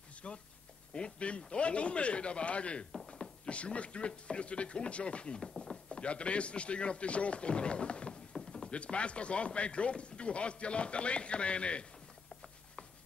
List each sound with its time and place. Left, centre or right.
0.2 s a sound: left
0.9 s speech: left
5.9 s speech: left